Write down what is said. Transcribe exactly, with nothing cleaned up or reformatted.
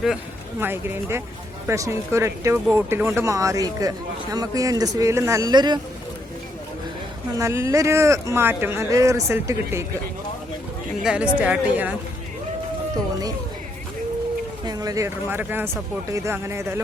ഒരു മൈഗ്രെയിന്റെ പ്രശ്നം എനിക്ക് ഒരൊറ്റ ബോട്ടിൽ കൊണ്ട് മാറിയേക്ക്. നമുക്ക് ഈ ഇൻഡസ്ട്രിയിൽ നല്ലൊരു നല്ലൊരു മാറ്റം, നല്ലൊരു റിസൾട്ട് കിട്ടിയേക്ക്. എന്തായാലും സ്റ്റാർട്ട് ചെയ്യണം തോന്നി. ഞങ്ങൾ ലീഡർമാരൊക്കെ സപ്പോർട്ട് ചെയ്ത് അങ്ങനെ ഏതായാലും.